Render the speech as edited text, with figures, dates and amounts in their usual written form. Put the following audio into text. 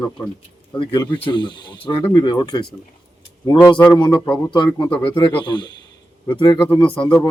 ఒక్కడిని అది గెలిపించింది మీరు. అవసరం అంటే మీరు ఓట్లేసారు. మూడవసారి మొన్న ప్రభుత్వానికి కొంత వ్యతిరేకత ఉండే, వ్యతిరేకత ఉన్న సందర్భం.